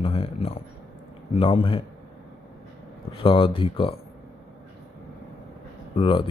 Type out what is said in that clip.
है नाम। नाम है राधिका।